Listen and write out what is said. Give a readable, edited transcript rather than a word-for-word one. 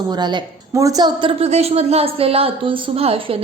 समोर आलंय. मूळचा उत्तर प्रदेशमधला असलेला अतुल सुभाष याने.